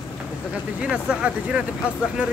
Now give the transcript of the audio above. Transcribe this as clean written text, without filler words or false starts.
بس تجينا الصحة، تجينا تفحص احنا.